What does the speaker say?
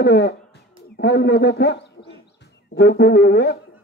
Foul majakha, Jompui ni ongye.